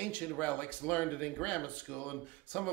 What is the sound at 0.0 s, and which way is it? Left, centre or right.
Speech, left.